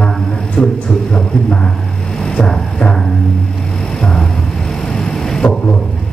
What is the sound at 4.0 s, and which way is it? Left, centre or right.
Music, centre.